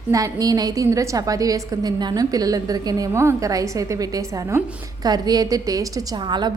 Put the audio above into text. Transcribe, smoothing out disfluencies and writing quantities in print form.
నేనైతే ఇందులో చపాతీ వేసుకుని తిన్నాను, పిల్లలిద్దరికీనేమో ఇంకా రైస్ అయితే పెట్టేశాను. కర్రీ అయితే టేస్ట్ చాలా.